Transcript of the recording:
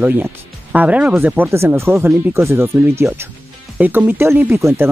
Iñaki. Habrá nuevos deportes en los Juegos Olímpicos de 2028. El Comité Olímpico Internacional.